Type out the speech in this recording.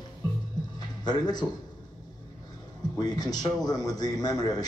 Very little. We control them with the memory of a